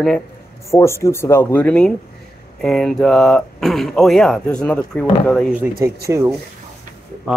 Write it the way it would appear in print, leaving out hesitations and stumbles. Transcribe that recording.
4 scoops of L-glutamine, and oh yeah, there's another pre-workout I usually take too.